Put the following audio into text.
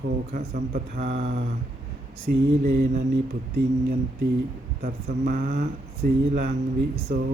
bhogasampadā, sīlena nibbutiṃ yanti, tasmā sīlaṃ visodhaye.